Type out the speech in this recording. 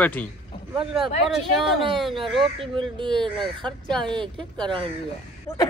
بیٹھی؟ مطلب پریشان ہے، نہ روٹی ملدی ہے، نہ خرچہ ہے، کیا کراں جی؟